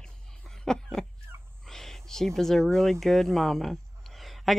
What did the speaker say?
Sheba's a really good mama. I